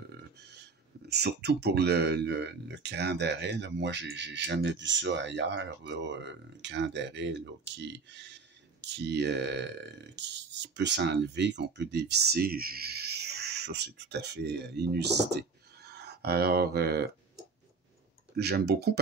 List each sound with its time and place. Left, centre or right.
0.4 s speech: right
18.4 s speech: right